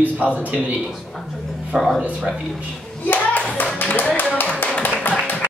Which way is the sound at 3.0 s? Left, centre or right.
Left.